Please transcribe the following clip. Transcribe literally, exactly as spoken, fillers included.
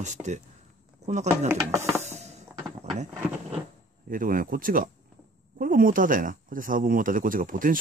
まして、こんな感じになっております。なんかね。えーとね、こっちが、これがモーターだよな。こっちがサーボモーターで、こっちがポテンシ